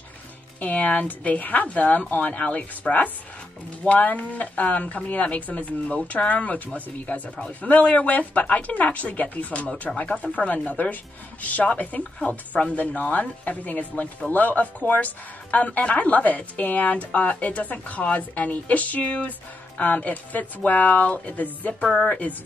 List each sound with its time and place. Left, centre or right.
0.6 s speech: left
22.0 s speech: centre